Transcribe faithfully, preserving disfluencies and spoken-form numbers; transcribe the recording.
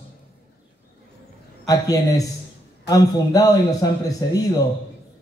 A quienes han fundado y nos han precedido.